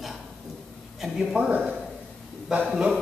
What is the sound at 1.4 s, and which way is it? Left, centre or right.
Speech, right.